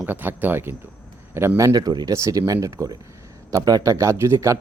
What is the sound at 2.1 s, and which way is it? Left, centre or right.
A man's voice, right.